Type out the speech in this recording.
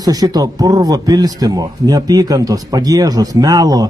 Šito purvo pilstymo, neapykantos, pagiežos, melo.